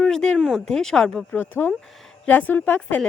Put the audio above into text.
পুরুষদের মধ্যে সর্বপ্রথম রাসূল পাক।